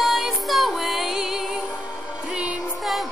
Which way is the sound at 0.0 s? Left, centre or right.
Centre.